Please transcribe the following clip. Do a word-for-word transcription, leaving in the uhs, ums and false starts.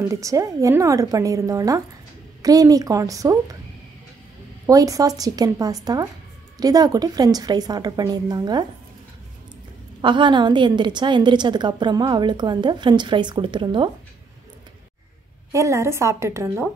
வந்துச்சு. என்ன order பண்ணியிருந்தோன்னா creamy corn soup, white sauce chicken pasta, Ritha குட்டி French fries order பண்ணியிருந்தாங்க. அஹானா வந்து எந்திரிச்சா. எந்திரிச்சதுக்கப்புறமா அவளுக்கு வந்து ஃப்ரெஞ்ச் ஃப்ரைஸ் கொடுத்துருந்தோம். எல்லோரும் சாப்பிட்டுட்டு இருந்தோம்.